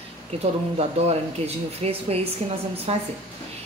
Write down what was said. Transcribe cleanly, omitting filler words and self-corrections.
Que todo mundo adora, um queijinho fresco, é isso que nós vamos fazer.